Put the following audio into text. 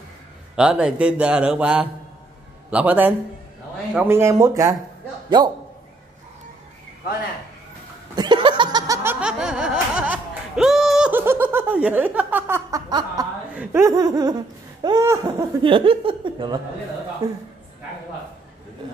Ở đây tin được mà. Lộc hả tên? Con miếng em mút kìa. Vô. Coi nè. Dữ. Dữ.